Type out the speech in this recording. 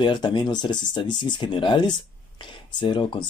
Ver también nuestras estadísticas generales. 0 con.